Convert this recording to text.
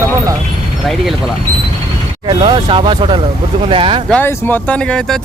రైట్కి వెళ్ళిపోలా. షాబాష్ హోటల్ గుర్తుకుందా? గైస్ మొత్తానికి అయితే.